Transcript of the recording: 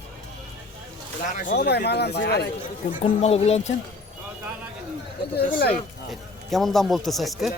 কোন কোন মালগুলো আনছেন? কেমন দাম বলতেছে আজকে?